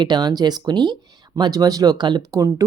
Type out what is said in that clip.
Turn చేసుకుని మధ్య మధ్యలో కలుపుకుంటూ.